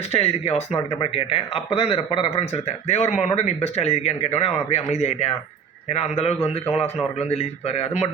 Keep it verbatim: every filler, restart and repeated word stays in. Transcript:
பெஸ்ட்டாக எழுதியிருக்கேன் வசனம் அப்படின்ற மாதிரி கேட்டேன். அப்போ தான் இந்த படம் ரெஃபரன்ஸ் எடுத்தேன். தேவர் மகனோட நீ பெஸ்ட்டாக எழுதியிருக்கியான்னு கேட்டோன்னே அவன் அப்படியே அமைதியாயிட்டான். ஏன்னா அந்தளவுக்கு வந்து கமல்ஹாசன் அவர்கள் வந்து எழுதியிருப்பார். அது மட்டும்.